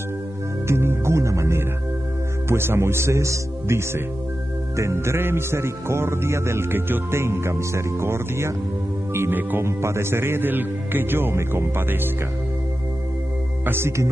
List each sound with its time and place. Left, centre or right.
0.7 s music: right
9.6 s speech: right
13.7 s music: right